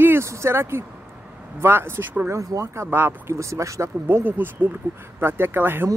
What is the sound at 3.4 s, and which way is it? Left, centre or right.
Speech, right.